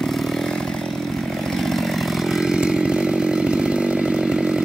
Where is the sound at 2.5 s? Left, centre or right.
Centre.